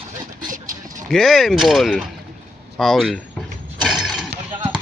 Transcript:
Game ball. Foul.